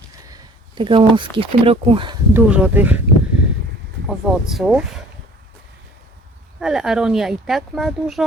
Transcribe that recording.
Te gałązki w tym roku dużo tych owoców, ale aronia i tak ma dużo.